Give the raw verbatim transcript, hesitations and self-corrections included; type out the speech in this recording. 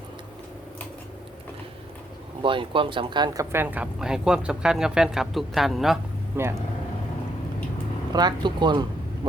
บ่ให้ความสำคัญกับแฟนคลับ ให้ความสำคัญกับแฟนคลับทุกท่านเนาะเนี่ย รักทุกคน